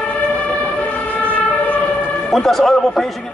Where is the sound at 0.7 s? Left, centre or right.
Left.